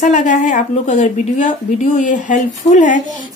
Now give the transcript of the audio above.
लगा है आप लोग को, अगर वीडियो ये हेल्पफुल है।